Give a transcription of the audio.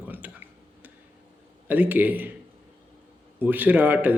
ಅಂತ. ಅದಕ್ಕೆ ಉಸಿರಾಟದ.